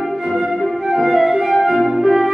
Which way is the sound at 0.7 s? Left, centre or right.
Centre.